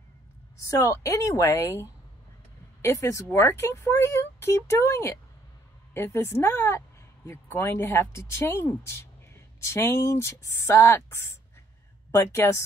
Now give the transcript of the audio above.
So anyway, if it's working for you, keep doing it. If it's not, you're going to have to change. Change sucks. But guess